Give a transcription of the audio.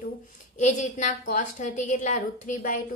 એ જ રીતના કોસ 30 કેટલા? Root 3 by 2.